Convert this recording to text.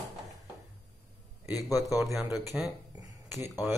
एक बात का और ध्यान रखें कि ऑयल।